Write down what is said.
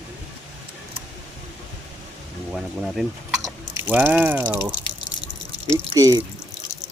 Bukan na po natin. Wow! Effective.